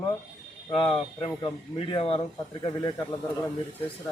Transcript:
ప్రముఖ మీడియా వారు, పత్రికా విలేకరులందరూ కూడా మీరు చేసిన.